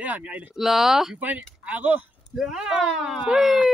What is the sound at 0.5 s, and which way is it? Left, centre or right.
Speech, centre.